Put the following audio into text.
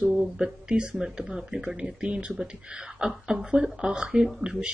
332 मरतबा आपने पढ़नी है, 332। अब अव्वल आखिर दुरूद।